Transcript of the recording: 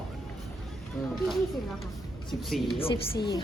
ที่ 20 เหรอคะ 14 14